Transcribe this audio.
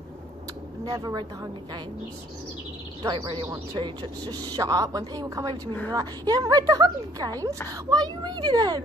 Never read The Hunger Games. Don't really want to. Just shut up. When people come over to me and they're like, you haven't read The Hunger Games? Why are you reading it?